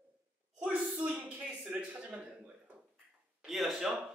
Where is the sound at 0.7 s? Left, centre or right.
Right.